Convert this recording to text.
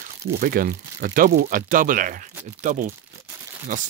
Ooh, a big one. A doubler. A double. That's